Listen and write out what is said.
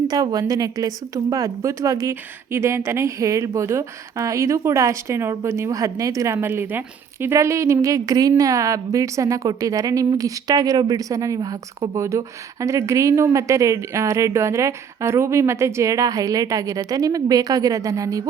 ಒಂದು ನೆಕ್ಲೆಸ್ಸು ತುಂಬ ಅದ್ಭುತವಾಗಿ ಇದೆ ಅಂತಲೇ ಹೇಳ್ಬೋದು. ಇದು ಕೂಡ ಅಷ್ಟೇ, ನೋಡ್ಬೋದು ನೀವು, 15 ಗ್ರಾಮಲ್ಲಿದೆ. ಇದರಲ್ಲಿ ನಿಮಗೆ ಗ್ರೀನ್ ಬೀಡ್ಸನ್ನು ಕೊಟ್ಟಿದ್ದಾರೆ. ನಿಮ್ಗೆ ಇಷ್ಟ ಆಗಿರೋ ಬೀಡ್ಸನ್ನು ನೀವು ಹಾಕ್ಸ್ಕೋಬೋದು. ಅಂದರೆ ಗ್ರೀನು ಮತ್ತು ರೆಡ್ಡು, ಅಂದರೆ ರೂಬಿ ಮತ್ತು ಜೇಡ ಹೈಲೈಟ್ ಆಗಿರುತ್ತೆ. ನಿಮಗೆ ಬೇಕಾಗಿರೋದನ್ನು ನೀವು.